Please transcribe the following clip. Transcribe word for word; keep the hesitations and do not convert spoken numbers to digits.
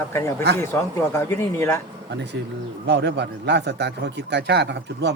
ครับคันอยากไปซื้อสองตัวก็อยู่นี่นี่ละ อันนี้คือเว้าได้บัดลาสตาร์เฉพาะกิจกาชาตินะครับจุดร่วม